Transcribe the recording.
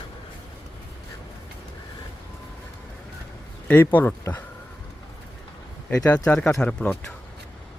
এই প্লটটা, এটা 4 কাঠার প্লট।